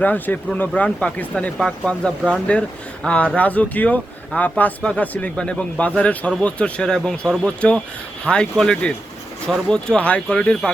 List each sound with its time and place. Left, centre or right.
0.0 s speech: centre
1.5 s speech: centre